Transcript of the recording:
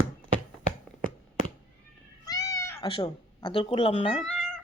আসো, আদর করলাম না।